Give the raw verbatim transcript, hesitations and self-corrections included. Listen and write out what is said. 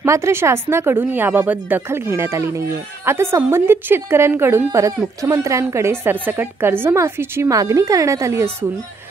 मात्र शासनाकडून याबाबत दखल घेण्यात आली नाहीये. आता संबंधित शेतकऱ्यांकडून परत मुख्यमंत्र्यांकडे सरसकट कर्जमाफीची मागणी करण्यात आली असून.